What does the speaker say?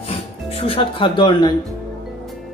সুস্বাদ খাদ্য আর নাই।